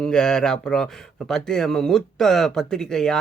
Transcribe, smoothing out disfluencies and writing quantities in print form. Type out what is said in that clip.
அப்புறம் மூத்த பத்திரிகையாளர்.